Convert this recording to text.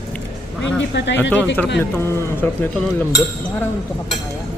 Ay, hindi pa tayo Ito, ang sarap natitikman. nitong, no, lambot. Makaround to ka pa kaya?